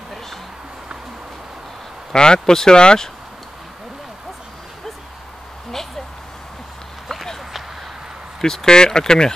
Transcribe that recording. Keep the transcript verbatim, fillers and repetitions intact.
Tak, posíláš? Pískej a ke mně.